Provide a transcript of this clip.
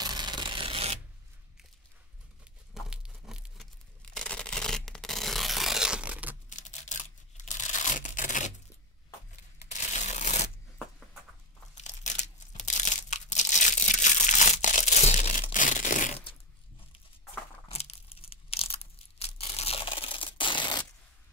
(no speech)